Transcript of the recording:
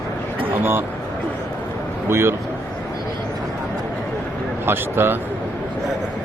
Ama bu yıl hacda.